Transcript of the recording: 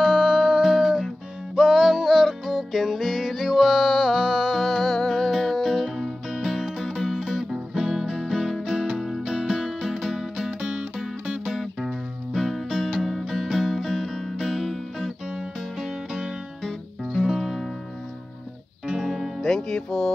Bang-ar ko ken liliwak. Thank you po.